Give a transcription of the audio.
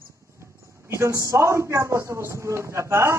ई जौन 100 रुपया से वसूलल जाता।